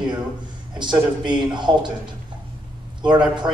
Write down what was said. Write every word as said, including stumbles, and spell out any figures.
Instead of being halted. Lord, I pray.